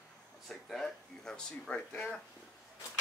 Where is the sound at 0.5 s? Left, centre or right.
Centre.